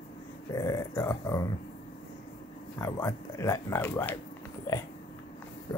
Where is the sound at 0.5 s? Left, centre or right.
Centre.